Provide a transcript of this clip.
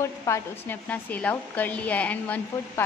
Part उसने अपना sell out कर लिया है एंड 1/4 पार्ट।